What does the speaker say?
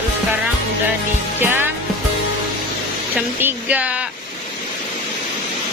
Sekarang udah di jam 3.